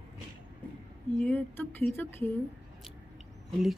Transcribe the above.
ये तो खे।